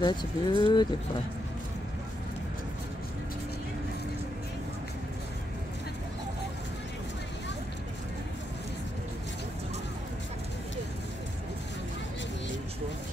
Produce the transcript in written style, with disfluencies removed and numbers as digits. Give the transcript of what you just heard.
That's beautiful.